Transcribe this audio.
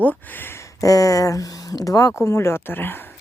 Два акумулятори.